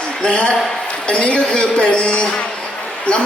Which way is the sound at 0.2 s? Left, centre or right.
Left.